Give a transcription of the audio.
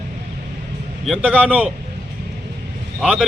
ఎంతగానో.